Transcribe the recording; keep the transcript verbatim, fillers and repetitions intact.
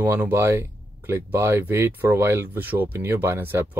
You want to buy, click buy, wait for a while, it will show up in your Binance app.